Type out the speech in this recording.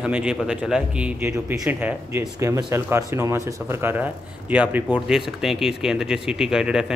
हमें ये पता चला है कि ये जो पेशेंट है ये squamous cell carcinoma से सफ़र कर रहा है। ये आप रिपोर्ट दे सकते हैं कि इसके अंदर जो सीटी गाइडेड